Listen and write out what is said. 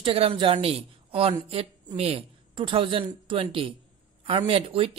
Instagram journey on 8 May 2020, armed with